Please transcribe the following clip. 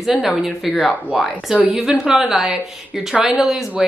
Now we need to figure out why. So you've been put on a diet, you're trying to lose weight.